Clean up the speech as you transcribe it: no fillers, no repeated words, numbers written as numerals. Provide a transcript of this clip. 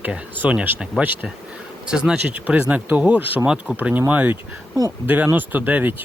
Соняшник, бачите? Це значить признак того, що матку приймають, ну, 99.